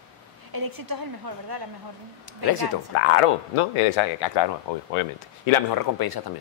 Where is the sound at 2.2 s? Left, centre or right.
Left.